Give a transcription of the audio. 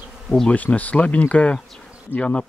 Облачность слабенькая, и она